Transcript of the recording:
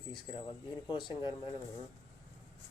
తీసుకురావాలి. దీనికోసం కానీ మనము.